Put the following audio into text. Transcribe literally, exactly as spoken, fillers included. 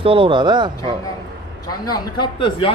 Olaveradi. Changanni kattasi.